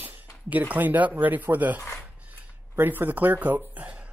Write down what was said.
Get it cleaned up and ready for the clear coat.